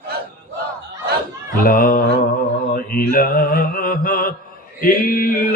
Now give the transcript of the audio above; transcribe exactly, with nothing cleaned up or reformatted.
লা ইলাহা। ইল্লা।